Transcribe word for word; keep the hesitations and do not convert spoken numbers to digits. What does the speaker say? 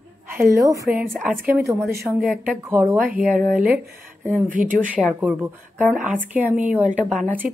Hello friends, আজকে আমি তোমাদের সঙ্গে একটা ঘরোয়া হেয়ার অয়েলের ভিডিও শেয়ার করব, কারণ আজকে আমি এই অয়েলটা বানাচ্ছি।